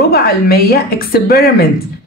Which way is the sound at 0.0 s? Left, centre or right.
Left.